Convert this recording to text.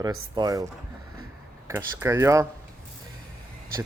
Рестайл Кашкая.